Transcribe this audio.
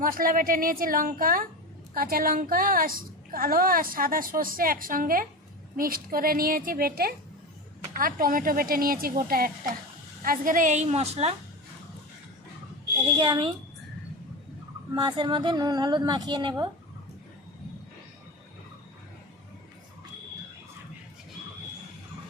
মশলা বেটে নিয়েছি লঙ্কা, কাঁচা লঙ্কা আর কালো আর সাদা সর্ষে একসঙ্গে মিক্সড করে নিয়েছি বেটে, আর টমেটো বেটে নিয়েছি গোটা একটা। আজকের এই মশলা। এদিকে আমি মাছের মধ্যে নুন হলুদ মাখিয়ে নেব।